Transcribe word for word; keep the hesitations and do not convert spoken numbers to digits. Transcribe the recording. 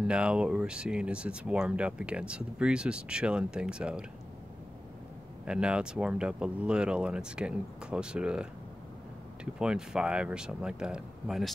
Now what we're seeing is it's warmed up again. So the breeze was chilling things out. And now it's warmed up a little and it's getting closer to two point five or something like that. Minus.